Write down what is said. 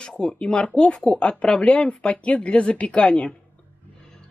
И морковку отправляем в пакет для запекания.